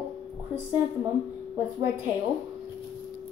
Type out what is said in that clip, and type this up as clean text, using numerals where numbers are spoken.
Chrysanthemum with red tail.